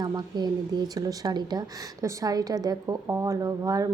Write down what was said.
আমাকে এনে দিয়েছিল শাড়িটা। তো শাড়িটা দেখো অল ওভার।